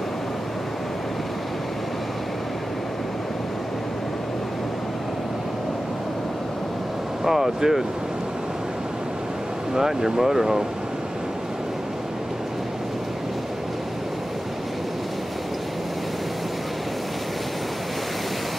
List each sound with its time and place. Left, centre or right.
7.2 s speech: centre
9.8 s speech: centre